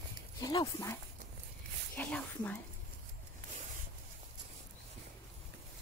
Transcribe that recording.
Hier, lauf mal. Hier, lauf mal.